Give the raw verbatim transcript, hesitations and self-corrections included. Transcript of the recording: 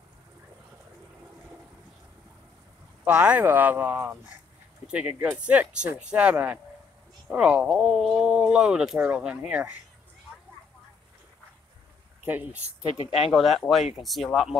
Five of them. You take a good six or seven. There's a whole load of turtles in here. Okay, you take the angle that way, you can see a lot more.